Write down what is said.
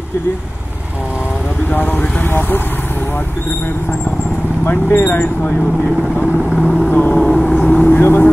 के लिए, और अभी जा रहा हूँ रिटर्न वापस। तो आज की ट्रिप में Sunday Monday ride sorry होती है ख़त्म। तो वीडियो पसंद।